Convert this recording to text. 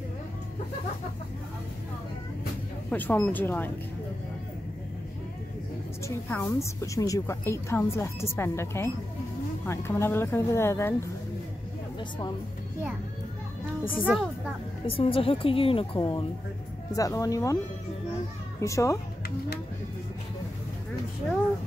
Which one would you like? It's £2, which means you've got £8 left to spend, okay? Mm-hmm. Right, come and have a look over there then. This one. Yeah. This one's a hooker unicorn. Is that the one you want? Mm-hmm. You sure? Mm-hmm. I'm sure.